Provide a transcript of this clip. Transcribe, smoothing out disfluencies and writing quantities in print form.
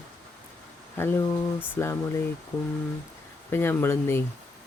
Hello, അസ്സലാമു അലൈക്കും. ഇപ്പം നമ്മളിന്നേ